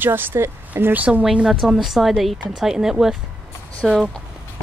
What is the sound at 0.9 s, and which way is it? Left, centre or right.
Speech, right.